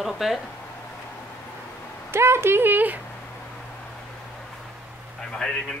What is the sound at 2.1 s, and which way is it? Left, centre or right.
Speech, right.